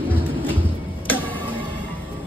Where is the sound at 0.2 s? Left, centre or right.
Left.